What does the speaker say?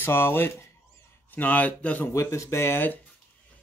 Solid. It's not, doesn't whip as bad.